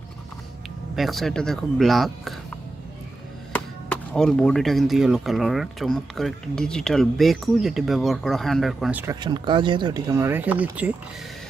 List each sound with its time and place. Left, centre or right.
0.9 s speech: centre
3.5 s speech: centre
9.0 s speech: centre